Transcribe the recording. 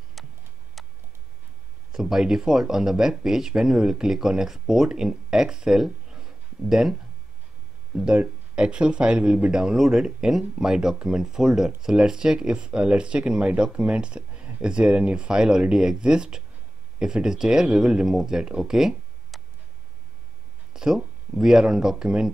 So by default on the web page, when we will click on export in Excel, then the Excel file will be downloaded in my document folder. So let's check in my documents, is there any file already exist? If it is there, we will remove that. Okay. So we are on document.